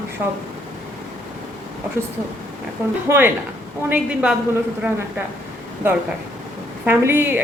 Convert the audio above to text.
সব অসুস্থ, এখন হয় না, অনেক দিন বাদ হলো, সুতরাং একটা দরকার ফ্যামিলি।